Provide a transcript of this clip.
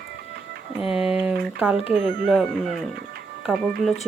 কালকের এগুলো কাপড়গুলো।